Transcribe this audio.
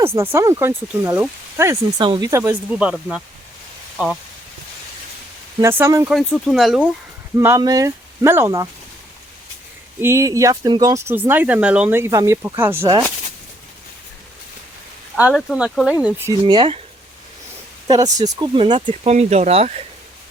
Na samym końcu tunelu, ta jest niesamowita, bo jest dwubarwna. O. Na samym końcu tunelu mamy melona. I ja w tym gąszczu znajdę melony i Wam je pokażę. Ale to na kolejnym filmie. Teraz się skupmy na tych pomidorach.